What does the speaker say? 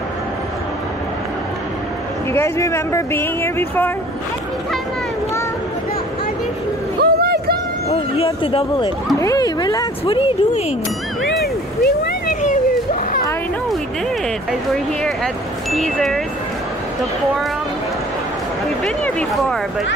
You guys remember being here before? Every time I walk, the other shoe. Oh my God! Oh, you have to double it. Hey, relax. What are you doing? We went in here before. I know, we did. Guys, we're here at Caesars, the Forum. We've been here before, but